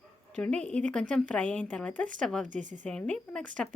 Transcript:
చూడండి, ఇది కొంచెం ఫ్రై అయిన తర్వాత స్టవ్ ఆఫ్ చేసేసేయండి. మనకు స్టఫ్.